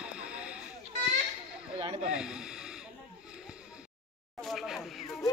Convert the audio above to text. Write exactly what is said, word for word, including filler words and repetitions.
ଜାଣିପାରୁନାହାନ୍ତି।